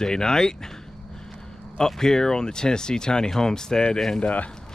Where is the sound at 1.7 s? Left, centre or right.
Centre.